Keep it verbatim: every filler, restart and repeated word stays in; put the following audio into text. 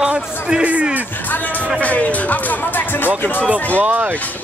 On Steez! Welcome to the vlog.